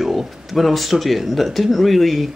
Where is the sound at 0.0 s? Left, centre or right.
Centre.